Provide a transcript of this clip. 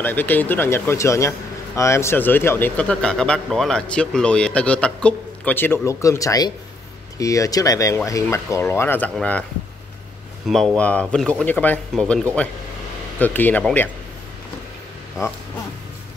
Lại với kênh YouTube là Nhật Quang Trường nhé. Em sẽ giới thiệu đến tất cả các bác đó là chiếc nồi Tiger Takook có chế độ nấu cơm cháy. Thì chiếc này về ngoại hình mặt của nó là dạng là màu vân gỗ nhé các bác, màu vân gỗ này cực kỳ là bóng đẹp. Đó.